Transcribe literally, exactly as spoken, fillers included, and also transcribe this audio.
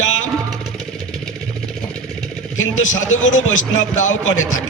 কিন্তু সাধুগুরু বৈষ্ণবরাও করে থাকে।